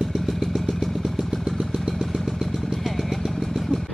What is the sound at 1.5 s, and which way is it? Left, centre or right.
Vehicle, centre.